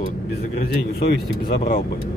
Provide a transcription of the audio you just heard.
Без угрызений совести бы забрал бы.